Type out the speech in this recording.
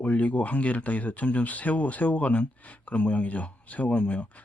올리고 한 개를 딱 해서 점점 세워가는 그런 모양이죠. 세워가는 모양.